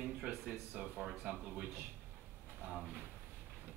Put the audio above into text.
Interest is, so for example, which